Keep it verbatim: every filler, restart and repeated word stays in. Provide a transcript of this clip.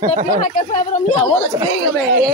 Te piensa que fue bromeando. La bola, chiquillo, ve.